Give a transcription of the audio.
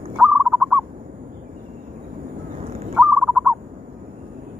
(no speech)